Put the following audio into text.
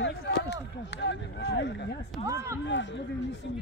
Što kažem? Ajde, ja 13 godina nisam.